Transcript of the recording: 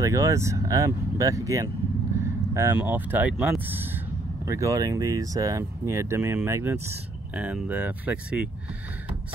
Hey guys, I'm back again after 8 months regarding these neodymium magnets and the flexi.